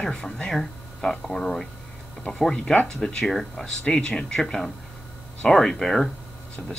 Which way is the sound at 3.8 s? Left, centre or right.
Centre.